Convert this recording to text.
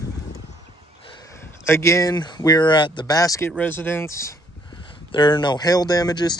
Again, we are at the Baskett residence. There are no hail damages